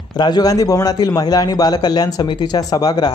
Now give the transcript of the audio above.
राजीव गांधी भवनातील महिला आणि बालकल्याण समितीच्या सभागृहात.